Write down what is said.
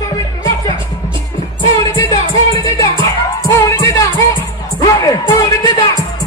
Hold it down, hold it down, hold it down, ready, hold it down.